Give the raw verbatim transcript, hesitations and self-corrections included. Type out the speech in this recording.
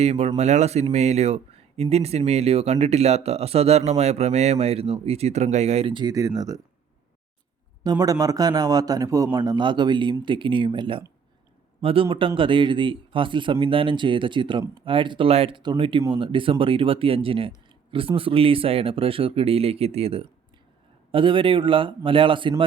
ചെയ്യുമ്പോൾ മലയാള സിനിമയിലെയോ ഇന്ത്യൻ സിനിമയിലെയോ കണ്ടിട്ടില്ലാത്ത അസാധാരണമായ പ്രമേയമായിരുന്നു ഈ ചിത്രം കൈകാര്യം ചെയ്തിരുന്നത്. നമ്മുടെ മറക്കാനാവാത്ത അനുഭവമാണ് നാഗവല്ലിയും തെക്കിനിയുമെല്ലാം. മധു മുട്ടം കഥയെഴുതി ഫാസിൽ സംവിധാനം ചെയ്ത ചിത്രം ആയിരത്തി തൊള്ളായിരത്തി തൊണ്ണൂറ്റി മൂന്ന് ഡിസംബർ ഇരുപത്തിയഞ്ചിന് ക്രിസ്മസ് റിലീസായാണ് പ്രേക്ഷകർക്കിടയിലേക്ക് എത്തിയത്. അതുവരെയുള്ള മലയാള സിനിമ.